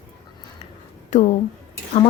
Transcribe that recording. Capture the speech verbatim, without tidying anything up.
তো। আমার।